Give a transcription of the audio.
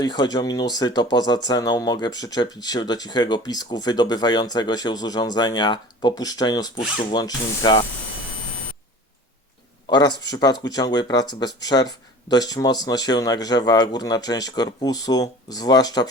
Jeżeli chodzi o minusy, to poza ceną mogę przyczepić się do cichego pisku wydobywającego się z urządzenia po puszczeniu spustu włącznika oraz w przypadku ciągłej pracy bez przerw dość mocno się nagrzewa górna część korpusu, zwłaszcza